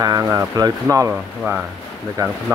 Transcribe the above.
ខាងផ្លូវថ្នល់បាទនៅខាងថ្ន